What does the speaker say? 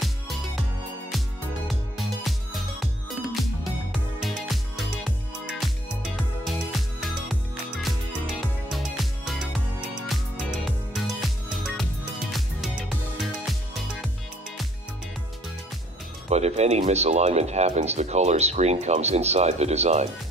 But if any misalignment happens, the color screen comes inside the design.